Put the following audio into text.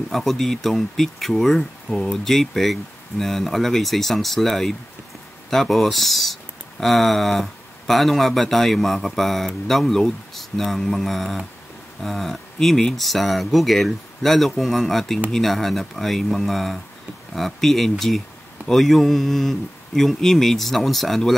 Ako ditong picture o JPEG na nakalagay sa isang slide. Tapos, paano nga ba tayo makakapag-download ng mga image sa Google, lalo kung ang ating hinahanap ay mga PNG o yung image na kung saan wala